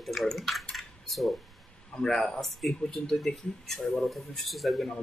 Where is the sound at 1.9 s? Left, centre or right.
Centre.